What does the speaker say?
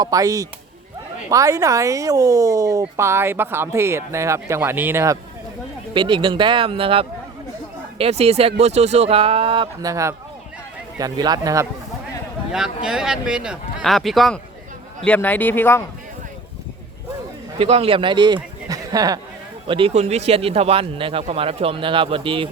ไป ไปไหน โอ้ปลายมะขามเทศนะครับ จังหวะนี้นะครับ เป็นอีกหนึ่งแต้มนะครับ FC เซกบุสู้ๆครับนะครับ จันวิรัตนะครับ อยากเจอแอดมินอ่ะ อ่ะพี่ก้องเหลี่ยมไหนดีพี่ก้อง พี่ก้องเหลี่ยมไหนดี สวัสดีคุณวิเชียนอินทวันนะครับเข้ามารับชมนะครับสวัสดี